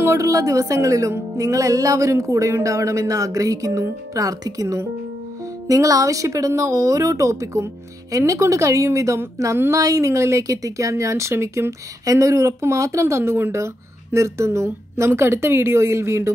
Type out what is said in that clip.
അങ്ങോട്ടുള്ള ദിവസങ്ങളിലും നിങ്ങളെല്ലാവരും കൂടെയുണ്ടാവണമെന്ന് ആഗ്രഹിക്കുന്നു, പ്രാർത്ഥിക്കുന്നു. നിങ്ങൾ ആവശ്യപ്പെടുന്ന ഓരോ ടോപ്പിക്കും എന്നെക്കൊണ്ട് കഴിയും വിധം നന്നായി നിങ്ങളിലേക്ക് എത്തിക്കാൻ ഞാൻ ശ്രമിക്കും എന്നൊരു ഉറപ്പ് മാത്രം തന്നുകൊണ്ട് നിർത്തുന്നു. നമുക്കടുത്ത വീഡിയോയിൽ വീണ്ടും.